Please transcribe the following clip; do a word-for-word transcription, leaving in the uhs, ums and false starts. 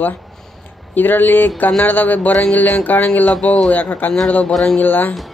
ಇದರಲ್ಲಿ ಕನ್ನಡದವೇ ಬರಂಗಿಲ್ಲ, ಹೆಂಗೆ ಕಾಣಂಗಿಲ್ಲಪ್ಪ, ಯಾಕೆ ಕನ್ನಡದವು ಬರಂಗಿಲ್ಲ.